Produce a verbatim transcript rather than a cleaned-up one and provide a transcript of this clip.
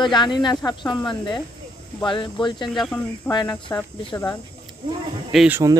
তো জানি না সাপ সম্বন্ধে, বল বলছেন যখন ভয়ানক সাপ, বিষধর। এই সন্ধে।